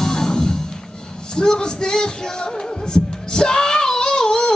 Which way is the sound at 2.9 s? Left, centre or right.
Left.